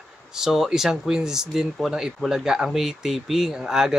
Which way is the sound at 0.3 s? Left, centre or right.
Centre.